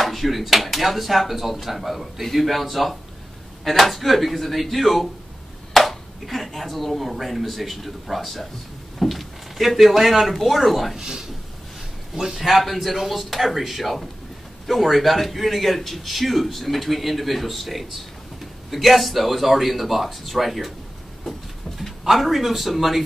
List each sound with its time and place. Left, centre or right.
0.0 s a man's voice: centre
11.0 s speech: centre
12.4 s a man's voice: centre
22.0 s a man's voice: centre